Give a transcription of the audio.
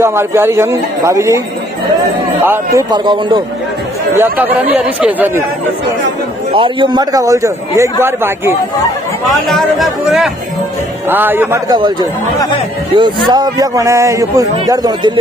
हमारी प्यारी जन भाभी जी और तू फरका मुंडो या ककरनी या ऋषिकेश नहीं और यो मटका बोल ये एक बार बाकी। हाँ ये मटका बोल यो सब यक भने यो कुछ दर्द दिल्ली।